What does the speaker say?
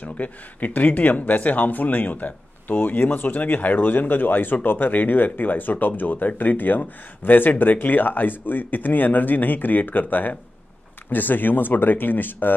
Okay, कि tritium वैसे harmful नहीं होता है। तो ये मत सोचना कि हाइड्रोजन का जो आइसोटॉप है, radio active isotope जो होता है ट्रीटियम, वैसे डायरेक्टली इतनी एनर्जी नहीं क्रिएट करता है जिससे ह्यूमंस को डायरेक्टली